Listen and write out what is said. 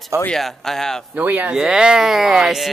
Oh yeah, I have. No, he hasn't. Yes.